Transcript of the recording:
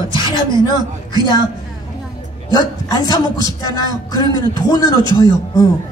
잘하면은 그냥 안 사 먹고 싶잖아요. 그러면은 돈으로 줘요.